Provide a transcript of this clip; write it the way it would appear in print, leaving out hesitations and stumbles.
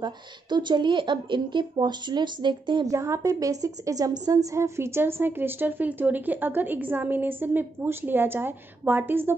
तो चलिए अब इनके पोस्टुलेट्स देखते हैं। यहाँ पे बेसिक्स एजम्पशंस हैं, फीचर्स हैं crystal field theory के। अगर एग्जामिनेशन में पूछ लिया जाए what is the